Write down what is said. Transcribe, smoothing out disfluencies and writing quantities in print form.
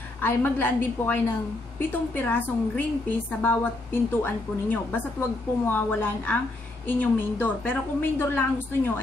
Ay maglaan din po kayo ng 7 pirasong green peas sa bawat pintuan po ninyo. Basta't huwag po mawawalan ang inyong main door. Pero kung main door lang ang gusto nyo,